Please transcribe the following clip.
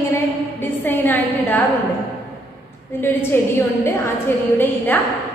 ഇങ്ങനെ ഡിസൈനായിട്ട് ഇടാറുണ്ട്. ഇതിന്റെ ഒരു ചെടിയുണ്ട്. ആ ചെടിയുടെ ഇല.